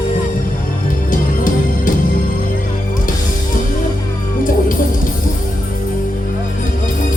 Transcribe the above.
มึงจะเห็นบ่